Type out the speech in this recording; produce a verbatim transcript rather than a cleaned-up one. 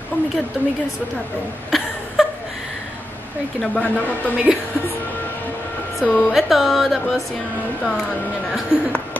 Oh my God, tumigas. What happened? Ay, kinabahan ako, tumigas. So, eto. Tapos yung ito, yun na.